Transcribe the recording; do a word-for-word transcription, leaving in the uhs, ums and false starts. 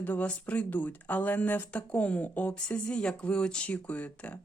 До вас прийдуть, але не в такому обсязі, як ви очікуєте.